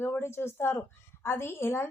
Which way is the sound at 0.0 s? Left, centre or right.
Left.